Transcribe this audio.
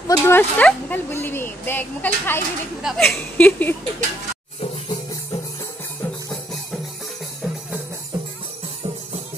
ବଦମାସଟା। ମୁଁ ଖାଲି ବୁଲିବି, ଦେଖ, ମୁଁ ଖାଲି ଖାଇବି, ଦେଖିବୁ ତାପରେ।